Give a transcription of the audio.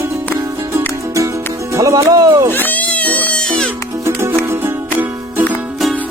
ভালো ভালো।